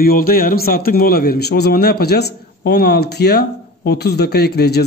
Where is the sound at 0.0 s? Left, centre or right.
Left.